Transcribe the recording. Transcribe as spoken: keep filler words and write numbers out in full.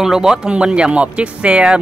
Con robot thông minh và một chiếc xe.